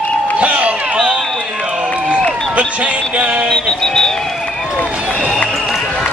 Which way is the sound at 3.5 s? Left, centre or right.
Centre.